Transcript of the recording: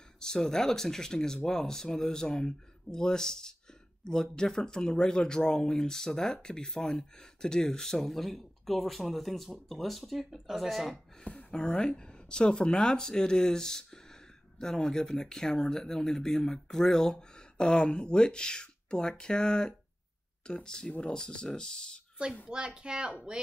So that looks interesting as well. Some of those lists look different from the regular drawings, so that could be fun to do. So let me go over some of the things, the list with you. How's that sound? All right. So for maps, it is, I don't want to get up in the camera. They don't need to be in my grill. Witch, Black Cat. Let's see, what else is this? It's like Black Cat, Witch.